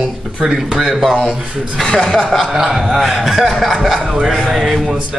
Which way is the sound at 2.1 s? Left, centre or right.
Centre.